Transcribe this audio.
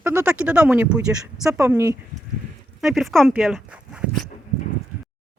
Pewno taki do domu nie pójdziesz. Zapomnij. Najpierw kąpiel.